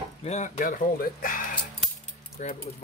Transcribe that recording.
Yeah, gotta hold it. Grab it with